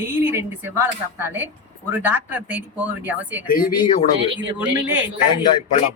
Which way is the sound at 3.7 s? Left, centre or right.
Centre.